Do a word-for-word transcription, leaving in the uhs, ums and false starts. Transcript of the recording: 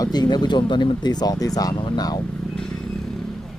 จริงนะผู้ชมตอนนี้มันตีสองตีสามมันหนาว